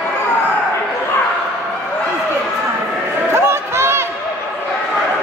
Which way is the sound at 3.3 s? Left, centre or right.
Right.